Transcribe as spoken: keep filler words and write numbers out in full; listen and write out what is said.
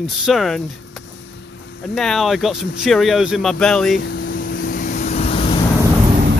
Concerned. And now I got some Cheerios in my belly.